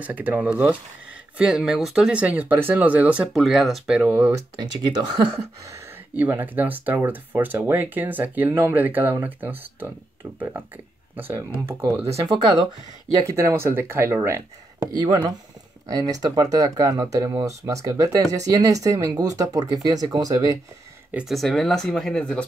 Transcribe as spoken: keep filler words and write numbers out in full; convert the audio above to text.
Aquí tenemos los dos. Fíjense, me gustó el diseño, parecen los de doce pulgadas, pero en chiquito. Y bueno, aquí tenemos Star Wars The Force Awakens. Aquí el nombre de cada uno. Aquí tenemos Stormtrooper, aunque no sé, un poco desenfocado. Y aquí tenemos el de Kylo Ren. Y bueno, en esta parte de acá no tenemos más que advertencias. Y en este me gusta porque fíjense cómo se ve. Este, se ven las imágenes de los